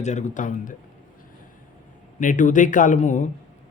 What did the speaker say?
జరుగుతూ ఉంది. నేటి ఉదయకాలము.